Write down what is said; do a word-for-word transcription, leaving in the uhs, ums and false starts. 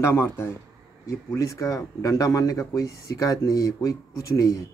मारता है। ये पुलिस का डंडा मारने का कोई शिकायत नहीं है, कोई कुछ नहीं है।